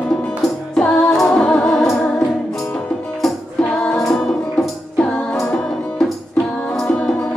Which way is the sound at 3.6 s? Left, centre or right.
Left.